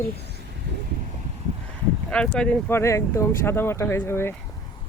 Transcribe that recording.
আর কয়দিন পরে একদম সাদামাটা হয়ে যাবে।